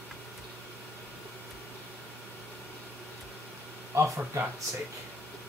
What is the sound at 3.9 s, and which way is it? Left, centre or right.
Speech, right.